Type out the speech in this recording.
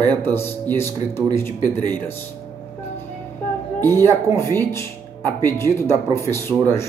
Poetas e Escritores de Pedreiras. E a convite, a pedido da professora